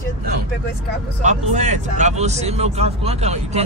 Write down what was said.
Não. Pegou esse carro com só Papo reto, pra você meu carro ficou uma cama. E quando